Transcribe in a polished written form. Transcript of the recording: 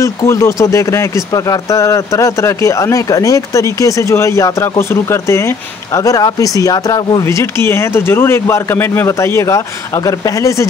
बिल्कुल दोस्तों देख रहे हैं किस प्रकार तरह तरह के अनेक अनेक तरीके से जो है यात्रा को शुरू करते हैं। अगर आप इस यात्रा को विजिट किए हैं तो ज़रूर एक बार कमेंट में बताइएगा। अगर पहले से।